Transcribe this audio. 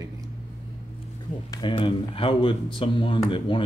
Cool. And how would someone that wanted